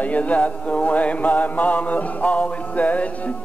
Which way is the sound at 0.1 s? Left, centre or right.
Left.